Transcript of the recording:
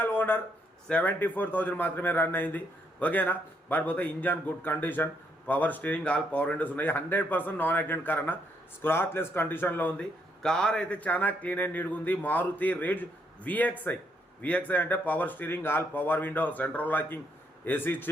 Owner, 74,000 మాత్రమే run అయింది, ఓకేనా? బట్ పోతే engine good condition, power steering, all power windows ఉన్నాయి. 100% non accident car అన్న, స్క్రాచ్లెస్ కండిషన్లో ఉంది. కార్ అయితే చాలా క్లీన్ అండ్ నీట్గా ఉంది. Maruti Ritz VXi. విఎక్స్ఐ అంటే power steering, all power window, central locking, AC.